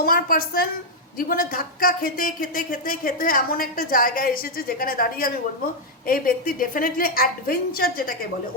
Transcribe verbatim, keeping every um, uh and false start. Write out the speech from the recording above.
তোমার পার্সন জীবনে ধাক্কা খেতে খেতে খেতে খেতে এমন একটা জায়গায় এসেছে যেখানে দাঁড়িয়ে আমি বলবো এই ব্যক্তি ডেফিনেটলি অ্যাডভেঞ্চার যেটাকে বলে।